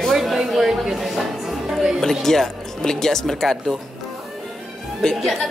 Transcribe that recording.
Word by word, ganun. Baligya. Baligya sa merkado. Baligya na.